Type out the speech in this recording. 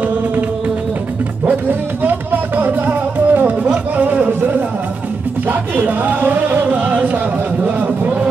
Obìnrin tó ń bá kọjá mọ́ bọ́kọ̀ òṣèlà. Ṣákìrà ó máa ṣàdúrà fún.